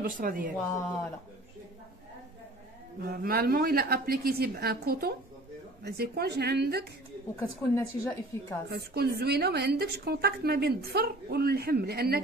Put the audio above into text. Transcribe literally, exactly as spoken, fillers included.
البشرة ديالك. Voilà. Normalement الا appliquيتي ب un coton ما تيكونش عندك وكتكون النتيجة efficace. كتكون زوينة وما عندكش contact ما بين الظفر واللحم لأن.